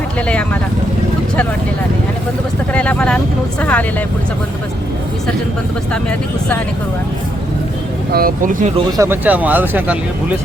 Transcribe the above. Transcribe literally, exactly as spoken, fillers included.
भेटलेलं आहे आम्हाला, खूप छान वाटलेलं आहे आणि बंदोबस्त करायला आम्हाला आणखीन उत्साह आलेला आहे. पुढचा बंदोबस्त, विसर्जन बंदोबस्त आम्ही अधिक उत्साहाने करू आम्ही. अ, पोलीस डोंगरे साहेबांच्या मार्गदर्शनाखाली फुले.